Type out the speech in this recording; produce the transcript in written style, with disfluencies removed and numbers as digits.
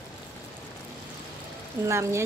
Làm nhẹ.